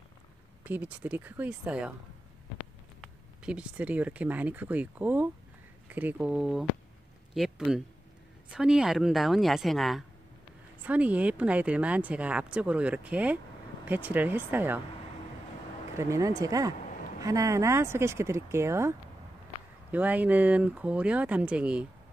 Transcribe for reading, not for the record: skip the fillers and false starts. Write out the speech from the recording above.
비비추들이 크고 있어요. 비비추들이 이렇게 많이 크고 있고, 그리고 예쁜 선이 아름다운 야생화, 선이 예쁜 아이들만 제가 앞쪽으로 이렇게 배치를 했어요. 그러면은 제가 하나하나 소개시켜 드릴게요. 이 아이는 고려 담쟁이.